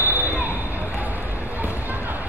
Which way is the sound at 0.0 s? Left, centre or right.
Right.